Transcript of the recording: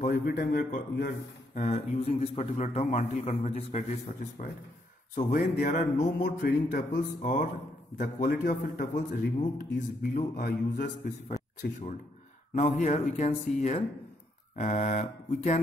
Every time we are using this particular term until convergence criteria is satisfied. So when there are no more training tuples or the quality of the tuples removed is below a user specified threshold. Now here we can see here, we can